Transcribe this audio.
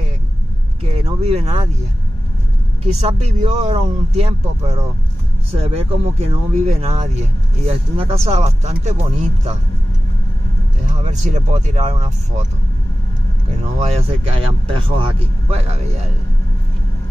Que no vive nadie. Quizás vivió un tiempo, pero se ve como que no vive nadie. Y es una casa bastante bonita. Deja ver si le puedo tirar una foto. Que no vaya a ser que hayan pejos aquí. Juega, Villar.